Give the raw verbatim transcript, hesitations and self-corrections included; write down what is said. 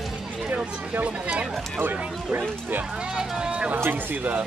Oh yeah. Yeah. You can see the.